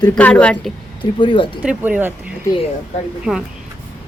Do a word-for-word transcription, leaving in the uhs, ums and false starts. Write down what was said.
काडवाटी. त्रिपुरी वाती. त्रिपुरी वाती. ते काळी. हां.